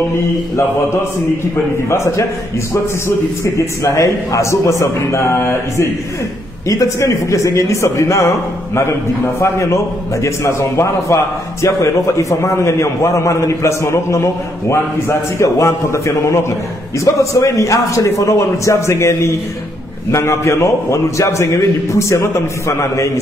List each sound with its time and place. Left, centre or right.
0.6 s a man's voice: left
3.5 s a man's voice: left
6.7 s a man's voice: left